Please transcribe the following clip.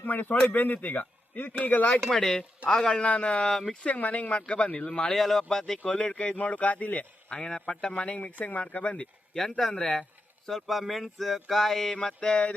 ಮಾಡಿ ಸೊಳಿ ಬೆಂದಿತ್ತು. ಈಗ ಇದಕ್ಕೆ ಈಗ ಲೈಕ್ ಮಾಡಿ ಆಗ ನಾನು ಮಿಕ್ಸಿಂಗ್ ಮನೆಗೆ ಮಾಡ್ಕೊ ಬಂದು, ಇಲ್ಲಿ ಮಳೆ ಅಲ್ವಪ್ಪ ಕೊಲ್ಲಿ ಹಿಡ್ಕ ಇದು ಮಾಡೋಕೆ ಆತಿಲ್ಲ, ಹಂಗೆ ನಾ ಪಟ್ಟ ಮನೆಗೆ ಮಿಕ್ಸಿಂಗ್ ಮಾಡ್ಕೊ ಬಂದು. ಎಂತ ಅಂದ್ರೆ ಸ್ವಲ್ಪ ಮೆಣಸು ಕಾಯಿ ಮತ್ತೆ.